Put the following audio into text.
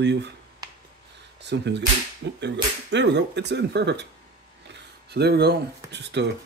Believe something's getting, oh, there we go. There we go. It's in. Perfect. So there we go. Just a